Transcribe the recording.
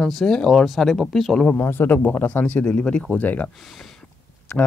से है और सारे puppies all over Maharashtra तक बहुत आसानी से डिलीवरी हो जाएगा।